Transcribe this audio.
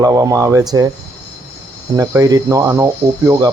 ચલાવવામાં આવે છે અને કઈ રીતનો આનો ઉપયોગ.